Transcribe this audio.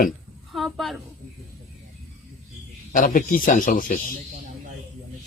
হ্যাঁ, পারবো। আর আপনি কি চান সর্বশেষ?